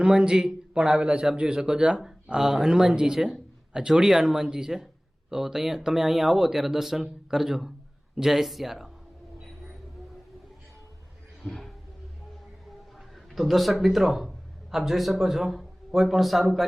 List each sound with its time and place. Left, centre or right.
0.0 s speech: centre
11.4 s speech: centre
13.0 s a man's voice: centre